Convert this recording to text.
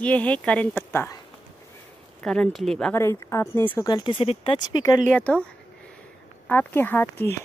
ये है करंट पत्ता, करंट लीफ। अगर आपने इसको गलती से भी टच भी कर लिया तो आपके हाथ की।